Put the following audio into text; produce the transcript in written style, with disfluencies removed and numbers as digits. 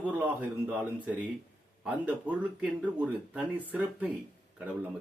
பொருளாக இருந்தாலும் சரி, அந்த பொருளுக்கென்று ஒரு தனி சிறப்பை கடவுள் நமக்கு.